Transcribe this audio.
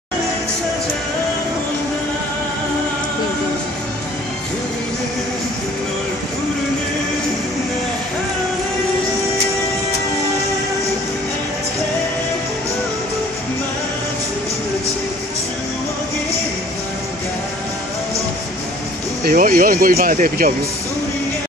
You want to go in front and take a picture of you?